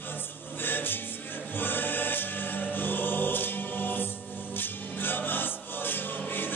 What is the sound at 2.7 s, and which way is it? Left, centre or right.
Choir, left.